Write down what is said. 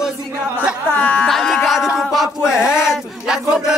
Tá ligado que o papo é reto e a cobrança.